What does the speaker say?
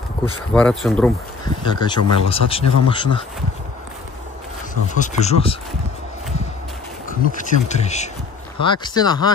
Acum vă arăt și în drum. Ia că aici au mai lăsat cineva mașina. Am fost pe jos. Că nu putem trece. Hai, Cristina, hai!